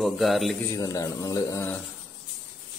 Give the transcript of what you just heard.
Garlic ചെയ്യുന്നുണ്ടാണ് നമ്മൾ.